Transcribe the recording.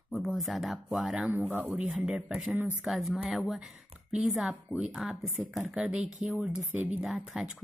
और बहुत ज़्यादा आपको आराम होगा। और ये 100% उसका आजमाया हुआ है। तो प्लीज़ आप इसे कर कर देखिए और जिसे भी दांत खाज।